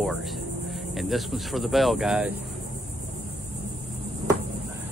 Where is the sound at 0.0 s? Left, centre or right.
Centre.